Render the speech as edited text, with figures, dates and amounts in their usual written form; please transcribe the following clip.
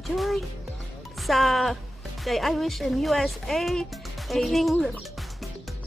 Joy, sa kay I Wish in USA, kay Ning.